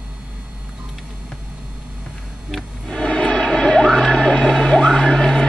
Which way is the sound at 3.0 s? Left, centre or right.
Centre.